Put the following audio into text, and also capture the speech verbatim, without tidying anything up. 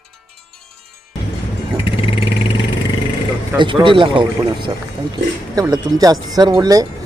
H P टीला हो पुण्यात sir, thank you. ते म्हटलं तुमच्या हस्ते सर बोलले.